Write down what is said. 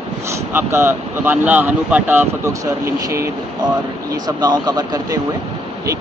आपका वानला, हनुपाटा, फतोकसर, लिंगशेद और ये सब गांव कवर करते हुए एक।